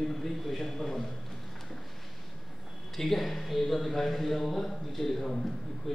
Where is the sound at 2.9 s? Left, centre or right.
Centre.